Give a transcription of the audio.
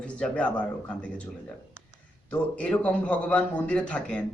Office যাবে, আবার ওখান থেকে চলে যাবে। তো এরকম ভগবান মন্দিরে থাকেন।